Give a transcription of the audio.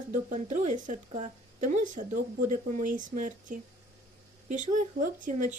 До пантрує садка, тому й садок буде по моїй смерті. Пішли хлопці вночі.